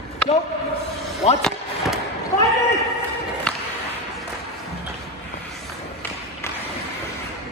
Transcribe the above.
Go. Watch. 5 minutes.